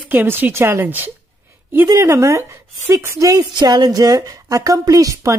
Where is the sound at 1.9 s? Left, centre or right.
Right.